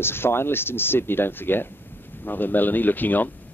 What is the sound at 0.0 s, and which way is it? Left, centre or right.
Speech, left.